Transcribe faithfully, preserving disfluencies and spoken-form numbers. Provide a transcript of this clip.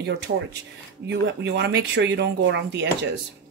Your torch. You, you wanna make sure you don't go around the edges.